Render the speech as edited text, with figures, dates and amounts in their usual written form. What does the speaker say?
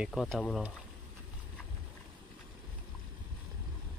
Có tao nó.